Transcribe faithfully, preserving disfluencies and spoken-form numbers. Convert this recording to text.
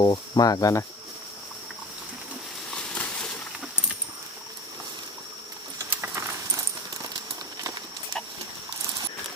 มากแล้วนะ